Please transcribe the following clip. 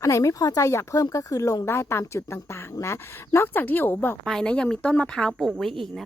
อันไหนไม่พอใจอยากเพิ่มก็คือลงได้ตามจุดต่างๆนะ นอกจากที่โอบอกไปนะยังมีต้นมะพร้าวปลูกไว้อีกนะ